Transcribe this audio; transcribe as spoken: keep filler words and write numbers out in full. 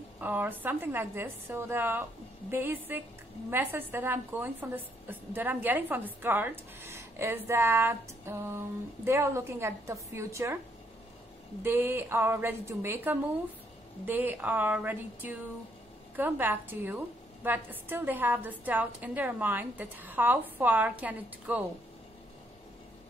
or something like this. So the basic message that I'm going from this, that I'm getting from this card is that um, they are looking at the future. They are ready to make a move. They are ready to come back to you, but still they have this doubt in their mind that how far can it go?